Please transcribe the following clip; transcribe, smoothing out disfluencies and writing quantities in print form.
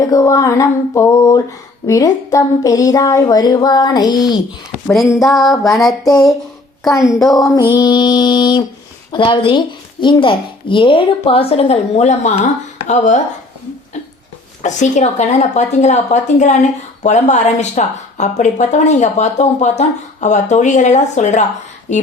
வானம் போல் விருத்தம் பெரிதாய் வருவானை பிருந்தாவனத்தே கண்டோமே. அதாவது இந்த 7 பாசுரங்கள் மூலமாக அவ சீக்கிரம் கண்ணனை பார்த்தீங்களா பார்த்தீங்களான்னு புலம்ப ஆரம்பிச்சிட்டா. அப்படி பார்த்தவனை இங்கே பார்த்தோம் பார்த்தோம் அவள் தோழிகளெல்லாம் சொல்கிறா.